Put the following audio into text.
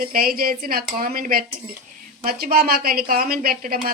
Try చేసి నాకు comment పెట్టండి, మర్చిపోమాకండి కామెంట్ పెట్టడం.